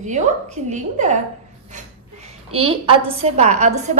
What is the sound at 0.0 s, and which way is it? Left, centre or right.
Speech, right.